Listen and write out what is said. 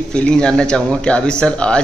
Feeling जानना चाहूँगा कि आबिद सर आज।